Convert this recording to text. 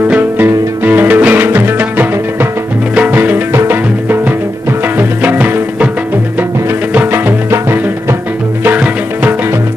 (no speech)